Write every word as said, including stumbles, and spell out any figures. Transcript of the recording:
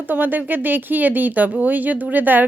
তোমাদেরকে দেখিয়ে দিই। তবে ওই যে দূরে দাঁড়।